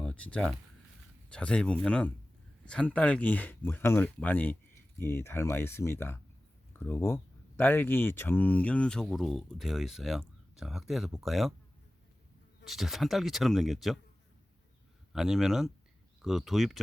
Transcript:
진짜 자세히 보면은 산딸기 모양을 많이 닮아 있습니다. 그리고 딸기 점균속으로 되어 있어요. 자, 확대해서 볼까요? 진짜 산딸기처럼 생겼죠? 아니면은 그 도입.